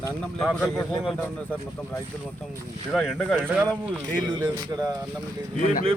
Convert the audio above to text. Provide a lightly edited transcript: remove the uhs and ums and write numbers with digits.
అన్నం లేకుండా ఉన్నారు సార్ మొత్తం రైతులు మొత్తం. ఇలా ఎండకాలము. నీళ్లు లేవు ఇక్కడ, అన్నం లేదు. ఏం లేవు.